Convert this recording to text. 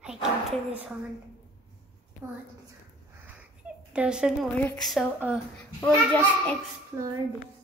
I can turn this on, but it doesn't work, so we'll just explore this.